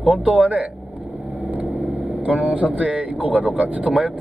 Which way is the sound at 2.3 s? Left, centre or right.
Right.